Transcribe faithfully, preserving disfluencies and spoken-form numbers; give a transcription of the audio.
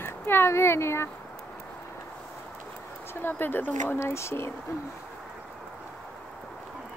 يا عباني يا شو العباد هذوما وين عايشين.